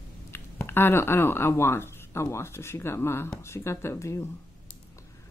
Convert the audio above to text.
I watched her. She got that view.